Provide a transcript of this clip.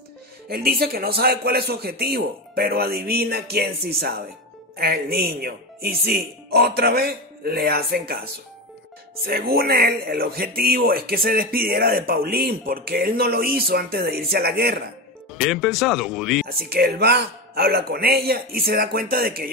Él dice que no sabe cuál es su objetivo, pero adivina quién sí sabe. El niño. Y sí, otra vez le hacen caso. Según él, el objetivo es que se despidiera de Pauline porque él no lo hizo antes de irse a la guerra. Bien pensado, Woody. Así que él va, habla con ella y se da cuenta de que ella